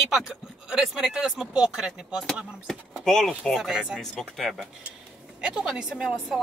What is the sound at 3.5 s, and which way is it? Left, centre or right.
Speech, centre.